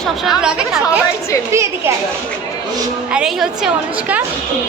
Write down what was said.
সবসময় ব্লগে থাকে। তুই এদিকে আয়। আর এই হচ্ছে অনুষ্কা।